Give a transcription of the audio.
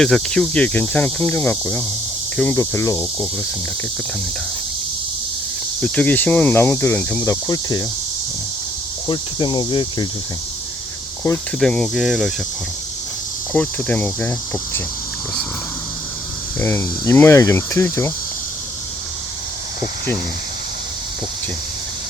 그래서 키우기에 괜찮은 품종 같고요. 병도 별로 없고 그렇습니다. 깨끗합니다. 이쪽에 심은 나무들은 전부 다 콜트예요. 콜트 대목의 길조생, 콜트 대목의 러시아 8호, 콜트 대목의 복진, 그렇습니다. 이건 잎 모양이 좀 틀리죠? 복진입니다. 복진.